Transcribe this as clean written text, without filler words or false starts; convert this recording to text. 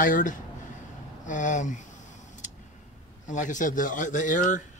And like I said, the air